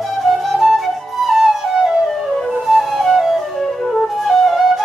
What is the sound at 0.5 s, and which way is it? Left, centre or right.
Flute, centre.